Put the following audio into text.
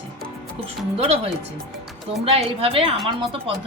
খুব সুন্দরও হয়েছে। তোমরা এইভাবে আমার মতো পদ্ধতি।